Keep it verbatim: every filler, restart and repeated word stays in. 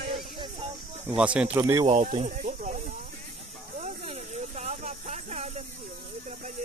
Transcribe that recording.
O Vacil entrou meio alto, hein? Eu tava apagada, filho. Eu trabalhei.